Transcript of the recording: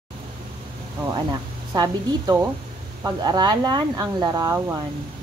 O anak, sabi dito, pag-aralan ang larawan.